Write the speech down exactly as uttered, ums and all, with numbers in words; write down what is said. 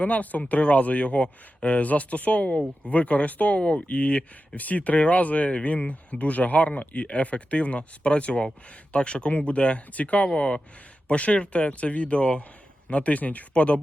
Свинарством, три рази його е, застосовував, використовував, і всі три рази він дуже гарно і ефективно спрацював. Так що, кому буде цікаво, поширте це відео, натисніть вподобайку.